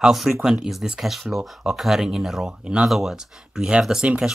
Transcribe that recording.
How frequent is this cash flow occurring in a row? In other words, do we have the same cash